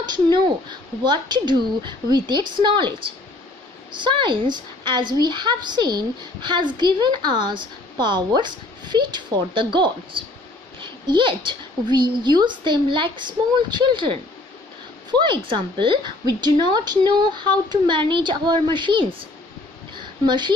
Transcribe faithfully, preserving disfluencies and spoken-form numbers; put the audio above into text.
Know what to do with its knowledge. Science, as we have seen, has given us powers fit for the gods. Yet we use them like small children. For example, we do not know how to manage our machines. Machines.